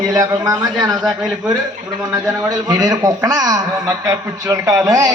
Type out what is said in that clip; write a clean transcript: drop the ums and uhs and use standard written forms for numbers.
లేకపోతే మామ జనం దాకా వెళ్ళిపోరు. ఇప్పుడు మొన్న జనం కూడా వెళ్ళిపోరు. ఇదేదో కుక్కనా? నాకు కూర్చోని కాదు.